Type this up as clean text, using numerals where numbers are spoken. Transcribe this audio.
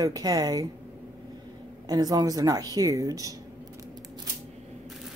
Okay. And as long as they're not huge.